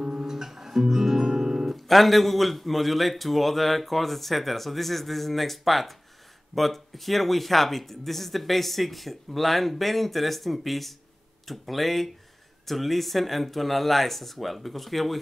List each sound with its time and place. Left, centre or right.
0.0 s guitar: centre
1.7 s speech: centre